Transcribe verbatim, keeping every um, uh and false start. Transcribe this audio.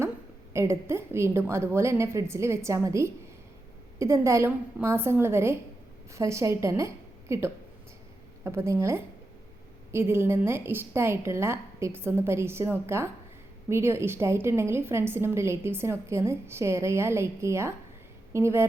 എടുത്ത് വീണ്ടും അതുപോലെ തന്നെ ഫ്രിഡ്ജിൽ വെച്ചാൽ മതി. ഇതെന്തായാലും മാസങ്ങൾ വരെ ഫ്രഷായിട്ട് തന്നെ കിട്ടും. അപ്പോൾ നിങ്ങൾ ഇതിൽ നിന്ന് ഇഷ്ടമായിട്ടുള്ള ടിപ്സ് ഒന്ന് പരീക്ഷിച്ച് നോക്കുക. വീഡിയോ ഇഷ്ടമായിട്ടുണ്ടെങ്കിൽ ഫ്രണ്ട്സിനും റിലേറ്റീവ്സിനും ഒക്കെ ഒന്ന് ഷെയർ ചെയ്യുക, ലൈക്ക് ചെയ്യുക. ഇനി വേറെ.